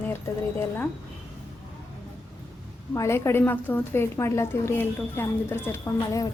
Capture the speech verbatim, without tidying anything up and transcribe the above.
ಇರ್ತದ್ರಿ ಇದೆಲ್ಲ. ಮಳೆ ಕಡಿಮೆ ಆಗ್ತದೆ ಅಂತ ವೇಟ್ ಮಾಡ್ಲತ್ತೀವ್ರಿ ಎಲ್ಲರೂ ಫ್ಯಾಮಿಲಿದವ್ರು ಸೇರ್ಕೊಂಡು. ಮಳೆ.